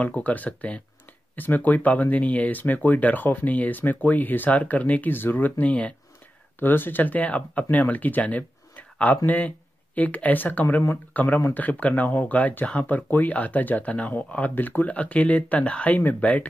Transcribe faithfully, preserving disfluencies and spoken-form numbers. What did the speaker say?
को कर सकते हैं। इसमें कोई पाबंदी नहीं है, इसमें कोई डर खौफ नहीं है, इसमें कोई हिसार करने की ज़रूरत नहीं है। तो दोस्तों चलते हैं अब अपने अमल की जानिब। आपने एक ऐसा कमरा कमरा मुंतखब करना होगा जहां पर कोई आता जाता ना हो। आप बिल्कुल अकेले तन्हाई में बैठ।